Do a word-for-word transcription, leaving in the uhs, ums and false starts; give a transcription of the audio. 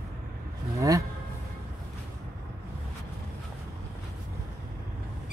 Ne.